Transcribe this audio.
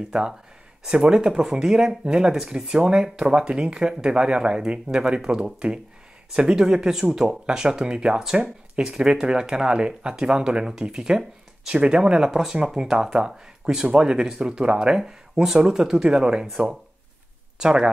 Vita. Se volete approfondire, nella descrizione trovate i link dei vari arredi, dei vari prodotti. Se il video vi è piaciuto, lasciate un mi piace e iscrivetevi al canale attivando le notifiche. Ci vediamo nella prossima puntata, qui su Voglia di Ristrutturare. Un saluto a tutti da Lorenzo. Ciao ragazzi!